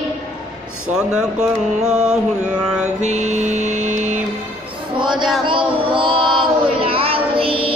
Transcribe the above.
صدق الله العظيم. صدق الله العظيم.